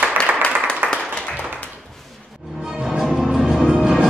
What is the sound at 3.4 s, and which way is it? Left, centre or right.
Music, centre.